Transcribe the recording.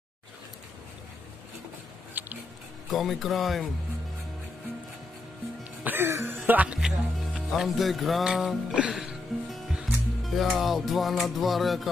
Comic Crime. Underground. Я 2 на 2 река.